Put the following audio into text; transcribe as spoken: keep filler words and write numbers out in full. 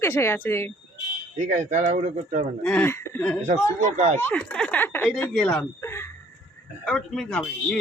এসে গেছে। ঠিক আছে, তাড়াহুড়ো করতে হবে না, এসব শুভ কাজ। এইটাই গেলাম, এবার তুমি খাবে।